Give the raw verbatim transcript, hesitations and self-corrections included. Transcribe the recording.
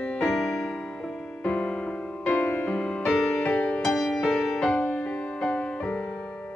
(no speech)